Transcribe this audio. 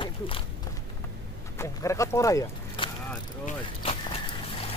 Ngerekod ora ya? Ah, terus.